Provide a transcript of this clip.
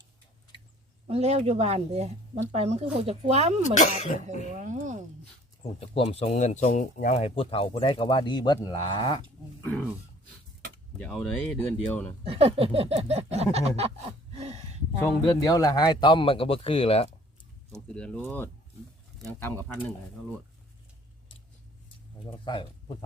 มันเลี้ยวอยู่บ้านเด้มันไปมันคือหูจะคว่ำมันว่าเด้อ หูจะควมส่งเงินส่งหยังให้ผู้เฒ่าผู้ใดก็ว่าดีเบิดนั่นล่ะ อย่าเอาเลยเดือนเดียวนะ ส่งเดือนเดียวละหายต้อมมันก็บ่คือแล้ว ส่งคือเดือนโลดยังต่ำกับ1,000ให้เราโลด ต้องใส่ผู้